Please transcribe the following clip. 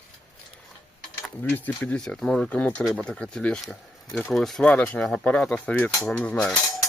250. Може, кому треба така тележка. Якогось сварочного апарата советского, не знаю.